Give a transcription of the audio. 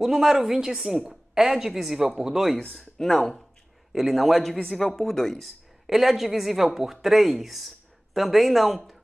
O número 25 é divisível por 2? Não, ele não é divisível por 2. Ele é divisível por 3? Também não.